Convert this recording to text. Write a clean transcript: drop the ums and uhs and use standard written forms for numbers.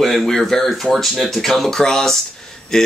And we are very fortunate to come across.